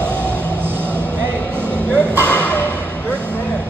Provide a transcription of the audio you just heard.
Hey, you're there.